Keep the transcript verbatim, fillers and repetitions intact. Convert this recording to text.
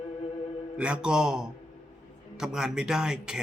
แล้วก็ ทำงานไม่ได้แข